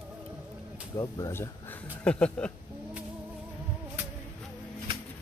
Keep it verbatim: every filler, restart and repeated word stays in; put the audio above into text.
Golf ba na siya?